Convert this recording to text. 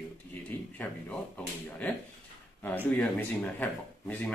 ဒီရေထိဖြတ်ပြီးတော့သုံးလို့ရတယ်။အဲသူ့ရဲ့ maximum head ပေါ့။ Maximum